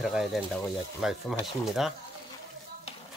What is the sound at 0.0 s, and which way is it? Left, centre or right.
Speech, centre.